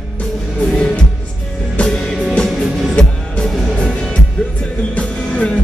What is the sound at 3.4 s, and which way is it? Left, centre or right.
Music, centre.